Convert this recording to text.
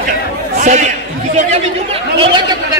Sasa Tusogeni nyuma na uache.